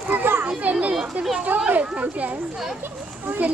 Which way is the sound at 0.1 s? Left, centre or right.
Right.